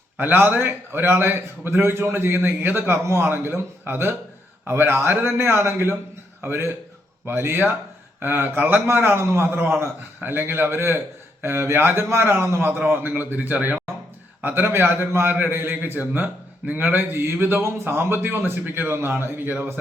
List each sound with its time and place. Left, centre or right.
0.2 s a man's voice: right
14.4 s a man's voice: right